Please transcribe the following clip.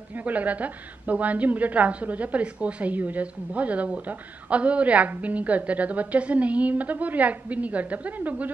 मेरे को लग रहा था भगवान जी मुझे ट्रांसफ़र हो जाए पर इसको सही हो जाए, इसको बहुत ज़्यादा वो था। और फिर वो रिएक्ट भी नहीं करता रहता बच्चे से, नहीं मतलब वो रिएक्ट भी नहीं करता, पता नहीं डुग्गू जो।